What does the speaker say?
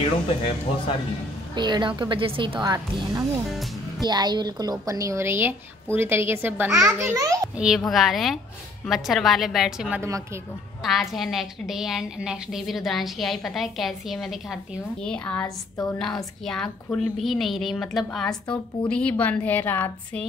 पेड़ों पे है, बहुत सारी हैं। पेड़ों के वजह से ही तो आती है ना वो। ये आई बिल्कुल ओपन नहीं हो रही है, पूरी तरीके से बंद हो गई। ये भगा रहे हैं मच्छर वाले बैट से मधुमक्खी को। आज है next day and next day भी रुद्रांश की आई पता है कैसी है, मैं दिखाती हूँ। ये आज तो ना उसकी आँख खुल भी नहीं रही, मतलब आज तो पूरी ही बंद है रात से।